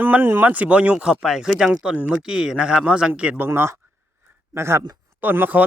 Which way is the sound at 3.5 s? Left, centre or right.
Right.